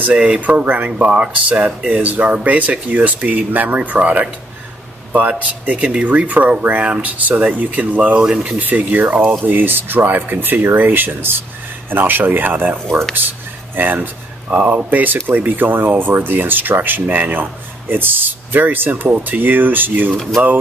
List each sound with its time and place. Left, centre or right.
0.0 s speech: right
2.0 s speech: right
5.4 s speech: right
13.7 s speech: right
20.2 s speech: centre